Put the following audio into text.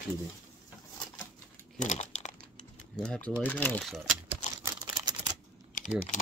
Kitty. Kitty. You're gonna have to lay down something. Here, you.